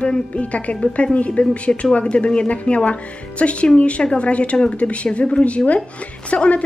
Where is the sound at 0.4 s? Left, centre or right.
Left.